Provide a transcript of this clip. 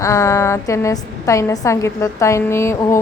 त्याने ताईने सांगितलं, ताईंनी हो.